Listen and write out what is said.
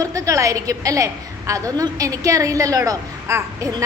സുഹൃത്തുക്കളായിരിക്കും അല്ലേ? അതൊന്നും എനിക്കറിയില്ലല്ലോടോ. ആ.